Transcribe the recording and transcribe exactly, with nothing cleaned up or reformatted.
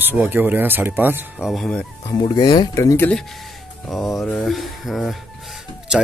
सुबह के हो रहे हैं साढ़े पाँच। अब हमें हम उठ गए हैं ट्रेनिंग के लिए और चाय।